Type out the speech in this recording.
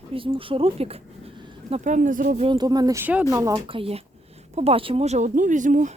Візьму шурупік. Напевне, зроблю. У мене ще одна лавка є. Побачу, може, одну візьму.